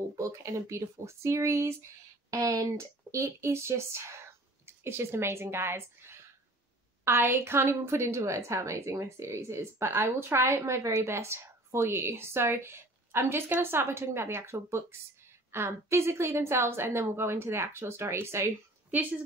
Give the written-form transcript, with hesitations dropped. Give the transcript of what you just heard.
Book and a beautiful series, and it's just amazing, guys. I can't even put into words how amazing this series is, but I will try my very best for you. So I'm just going to start by talking about the actual books physically themselves, and then we'll go into the actual story. So this is